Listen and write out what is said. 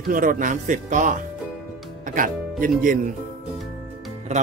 เพิ่งรดน้ำเสร็จก็ อากาศเย็นๆเรา